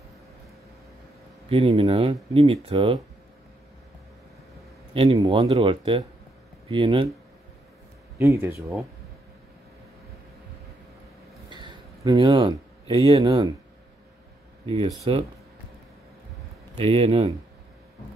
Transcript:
Bn이면은 limit n이 무한 들어갈 때 bn은 0이 되죠. 그러면 an은 여기에서 an은